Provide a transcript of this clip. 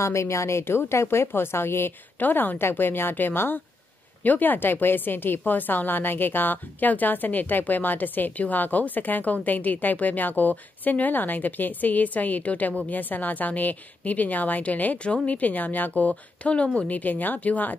မိတ်များနဲ့အတူ တိုက်ပွဲဖော်ဆောင်ရင်း တောတောင်တိုက်ပွဲများအတွင်းမှာ မြို့ပြတိုက်ပွဲအဆင့်ထိ ဖော်ဆောင်လာနိုင်ခဲ့က ပျောက်ကြားစနစ်တိုက်ပွဲမှတဆင့် ဗျူဟာကုန်းစခန်းကုန်းသိမ်းသည့်တိုက်ပွဲများကို ဆင်နွှဲလာနိုင်သဖြင့် စစ်ရေးစွမ်းရည်တိုးတက်မှုမြန်ဆန်လာကြောင်းနဲ့ နည်းပညာပိုင်းတွင်လည်း drone နည်းပညာများကို ထုတ်လုပ်မှုနည်းပညာ ဗျူဟာ